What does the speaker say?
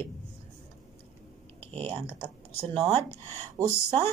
Okay, ang sunod, usa.